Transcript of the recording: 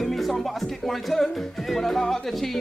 Give me some, but I skip my turn. When I light up the cheese.